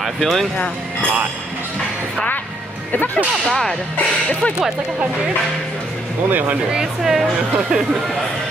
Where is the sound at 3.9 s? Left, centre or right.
Left.